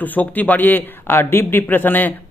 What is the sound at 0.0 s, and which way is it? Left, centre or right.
A man's voice, left.